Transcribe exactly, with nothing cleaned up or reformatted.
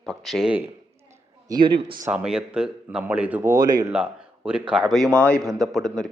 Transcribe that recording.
പക്ഷേ ഈ ഒരു സമയത്ത് നമ്മൾ ഇതുപോലെയുള്ള ഒരു കഅബയുമായി ബന്ധപ്പെടുന്ന ഒരു